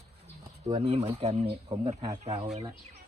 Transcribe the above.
ตัวนี้เหมือนกันนี่ผมก็ทากาวไว้ละ